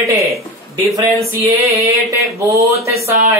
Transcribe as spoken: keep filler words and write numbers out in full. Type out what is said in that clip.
Differentiate both side.